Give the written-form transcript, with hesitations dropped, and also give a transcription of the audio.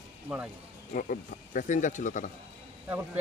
মারা গেছে। প্যাসেঞ্জার ছিল তারা? এখন।